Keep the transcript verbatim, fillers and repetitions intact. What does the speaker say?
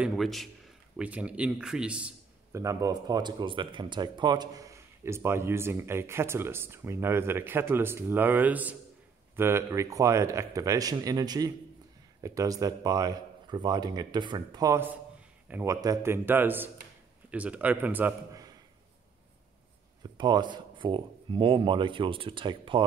In which we can increase the number of particles that can take part is by using a catalyst. We know that a catalyst lowers the required activation energy. It does that by providing a different path, and what that then does is it opens up the path for more molecules to take part.